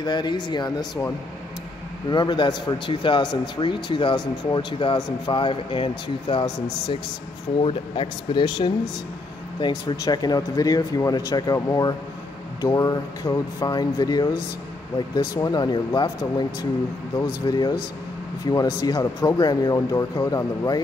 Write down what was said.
That easy on this one. Remember, that's for 2003, 2004, 2005, and 2006 Ford Expeditions. Thanks for checking out the video. If you want to check out more door code find videos like this one on your left, a link to those videos. If you want to see how to program your own door code on the right.